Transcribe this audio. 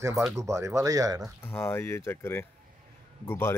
बाहर गुब्बारे वाला ही आया ना। हाँ, ये चेक करें, गुब्बारे।